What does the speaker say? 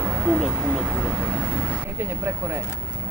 Puno, puno, puno puno. Cijepljenje preko reda.